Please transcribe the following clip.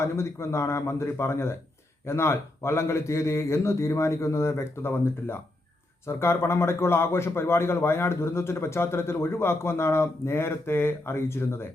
അനുവദിക്കുമെന്നാണ് മന്ത്രി പറഞ്ഞത്. എന്നാൽ വള്ളംകളി തീയതി എന്ന് തീരുമാനിക്കുന്നത് വ്യക്തത വന്നിട്ടില്ല. സർക്കാർ പണം മുടക്കിയുള്ള ആഘോഷ പരിപാടികൾ വയനാട് ദുരന്തത്തിന്റെ പശ്ചാത്തലത്തിൽ ഒഴിവാക്കുമെന്നാണ് നേരത്തെ അറിയിച്ചിരുന്നത്.